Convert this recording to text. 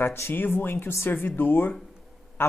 Em que o servidor